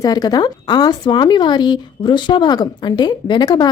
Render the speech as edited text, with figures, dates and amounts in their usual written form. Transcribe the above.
కదా, ఆ స్వామివారి వృషభాగం అంటే వెనక.